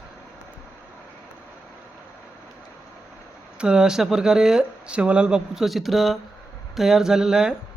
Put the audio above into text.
तर अशा प्रकारे सेवालाल बापूचं चित्र तयार झालेलं आहे.